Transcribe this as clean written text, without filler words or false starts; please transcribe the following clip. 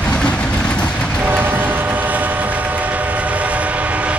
(no speech)